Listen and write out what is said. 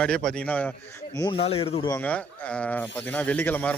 முன்னாடியே பார்த்தீங்கன்னா 3 நாள் எருது விடுவாங்க. பார்த்தீங்கன்னா வெள்ளிக்கிழமை.